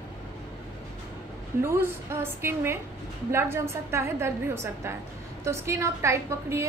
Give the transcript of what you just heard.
Loose skin में blood जम सकता है, दर्द भी हो सकता है। तो स्किन आप टाइट पकड़िए।